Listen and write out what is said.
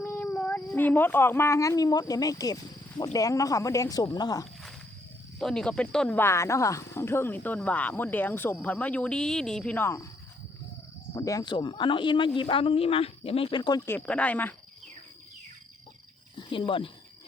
มีมด มีมดออกมางั้นมีมดเดี๋ยวแม่เก็บมดแดงเนาะค่ะมดแดงสมเนาะค่ะ ต้นนี้ก็เป็นต้นหว่าเนาะค่ะข้างเทิงนี่ต้นหว่ามดแดงสมผันมาอยู่ดีดีพี่น้อง มดแดงสมเอาน้องอินมาหยิบเอาตรงนี้มาเดี๋ยวแม่เป็นคนเก็บก็ได้มา เห็นบ่น